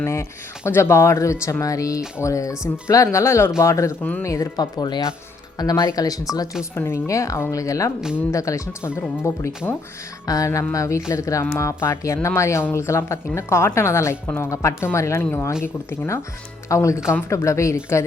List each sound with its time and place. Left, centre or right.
0.0 s speech: left
4.5 s speech: left
5.5 s speech: left
6.7 s speech: left
14.5 s speech: left
15.2 s speech: left